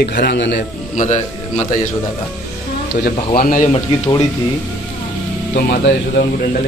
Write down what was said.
घर आंगन है माता यशोदा का। तो जब भगवान ने ये मटकी तोड़ी थी तो माता यशोदा उनको डंडा।